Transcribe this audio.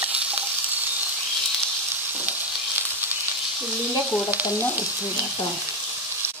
ഉള്ളിന്റെ കൂടെ തന്നെ ഉപ്പിടാം കേട്ടോ.